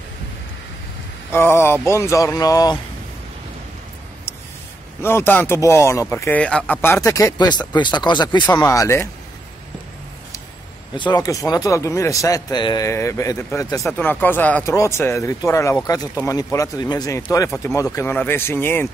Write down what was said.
Oh, buongiorno. Non tanto buono, perché a parte che questa cosa qui fa male. Io sono l'occhio sfondato dal 2007 ed è stata una cosa atroce, addirittura l'avvocato è stato manipolato dai miei genitori, ha fatto in modo che non avessi niente.